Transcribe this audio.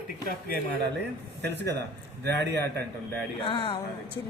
Tick talk game ఆడాలి, తెలుసు కదా, డాడీ ఆట అంటాం, డాడీ ఆట. అవును.